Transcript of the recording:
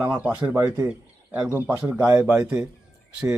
আমার পাশের বাড়িতে, একদম পাশের গায়ে বাড়িতে সে।